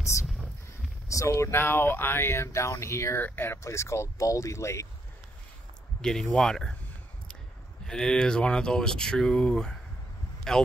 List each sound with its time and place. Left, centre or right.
1.0 s speech: left
5.9 s speech: centre
7.8 s speech: centre